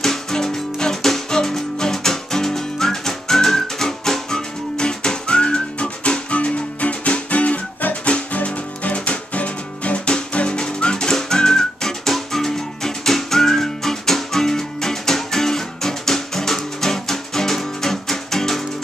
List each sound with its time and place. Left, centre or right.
0.0 s music: centre